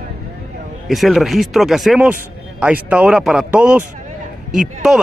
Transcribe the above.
Es el registro que hacemos a esta hora para todos y todas.